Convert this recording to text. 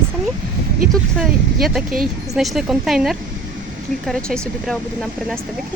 Самі. І тут є такий, знайшли контейнер. Кілька речей сюди треба буде нам принести, викинути.